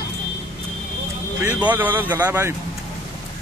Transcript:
Piece बहुत ज़बरदस्त गला है भाई।